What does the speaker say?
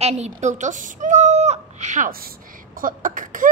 And he built a small house called a cocoon.